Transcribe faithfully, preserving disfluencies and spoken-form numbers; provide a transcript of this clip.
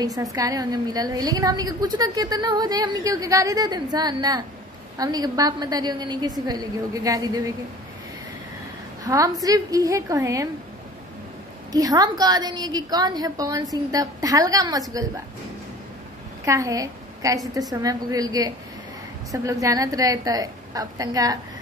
संस्कारे होंगे मिलल है, लेकिन हमनी के कुछ तो केतना हो जाए, हमनी के के गाड़ी they them सन ना। हमनी के बाप मतारी होंगे नहीं के सिखैले के होके गाड़ी देवे के। हम सिर्फ इहे कहेम कि हम कह देनी कि कौन है पवन सिंह, तब हल्का मच गइल बा। काहे काहे तो समय पकड़ल के सब लोग जानत रहे, तो अब तंगा।